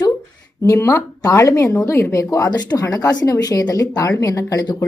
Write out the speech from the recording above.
ನಿಮ್ಮ ತಾಳ್ಮೆ ಅನ್ನೋದು ಇರಬೇಕು. ಆದಷ್ಟು ಹಣಕಾಸಿನ ವಿಷಯದಲ್ಲಿ ತಾಳ್ಮೆಯನ್ನು.